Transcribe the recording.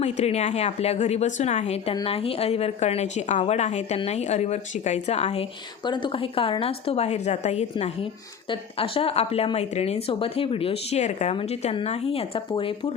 मैत्रिणी आहे आपल्या घरी बसून आहे, त्यांनाही आरीवर्क करण्याची आवड आहे, त्यांनाही आरीवर्क शिकायचं आहे, परंतु काही कारणास्तव बाहेर जाता येत नाही, तर अशा आपल्या मैत्रिणींसोबत हे व्हिडिओ शेअर करा, म्हणजे त्यांनाही याचा पुरेपूर.